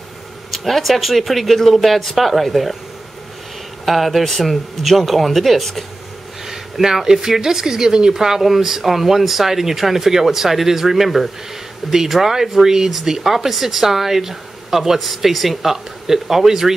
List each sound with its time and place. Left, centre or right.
0.5 s speech: centre
3.8 s speech: centre
6.4 s a sound: centre
7.1 s speech: centre